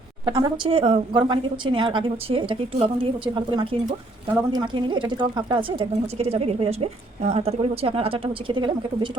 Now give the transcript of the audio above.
But আমরা হচ্ছে গরম পানিতে হচ্ছে নেওয়ার আগে হচ্ছে এটাকে একটু লবণ দিয়ে হচ্ছে ভালো করে মাখিয়ে নিব। কারণ লবণ দিয়ে মাখিয়ে নিলে এটা যে টক ভাবটা আছে এটা একদমই হচ্ছে কেটে যাবে, বের হয়ে আসবে। আর তাতে করে হচ্ছে আপনার আচারটা হচ্ছে খেতে গেলে মুখে খুব বেশি।